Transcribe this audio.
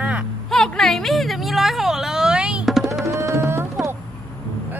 หกไหนไม่เห็นจะมีรอยหกเลย เออหก